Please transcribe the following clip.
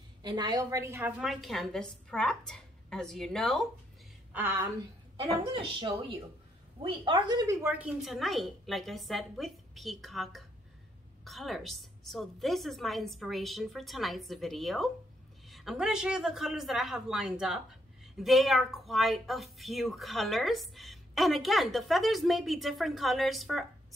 And I already have my canvas prepped, as you know. And I'm gonna show you. We are gonna be working tonight, like I said, with peacock colors. So this is my inspiration for tonight's video. I'm gonna show you the colors that I have lined up. They are quite a few colors. And again, the feathers may be different colors for